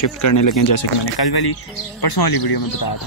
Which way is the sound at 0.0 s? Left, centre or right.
Left.